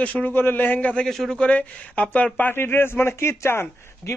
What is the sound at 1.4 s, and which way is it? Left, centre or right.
Speech, centre.